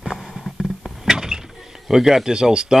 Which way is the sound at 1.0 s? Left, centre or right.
Centre.